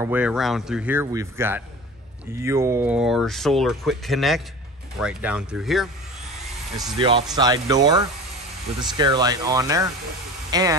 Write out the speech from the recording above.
Our way around through here, we've got your solar quick connect right down through here. This is the offside door with a scare light on there. And